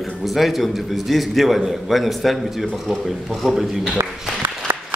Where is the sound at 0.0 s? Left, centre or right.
Centre.